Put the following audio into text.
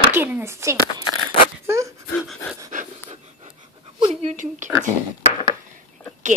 Get in the sink. What are you doing, kids? Get.